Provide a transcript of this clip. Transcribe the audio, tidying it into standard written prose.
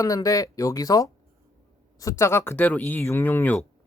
했는데 여기서 숫자가 그대로 2666.